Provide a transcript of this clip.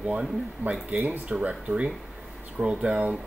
One, my games directory. Scroll down.